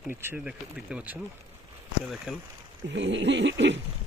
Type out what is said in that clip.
নিচ্ছে, দেখতে পাচ্ছেন, দেখেন।